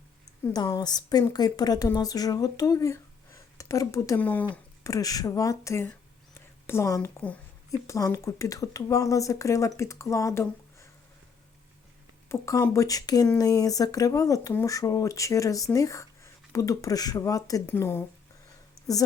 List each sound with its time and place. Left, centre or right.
0.4 s a woman's voice: centre
12.3 s speech: centre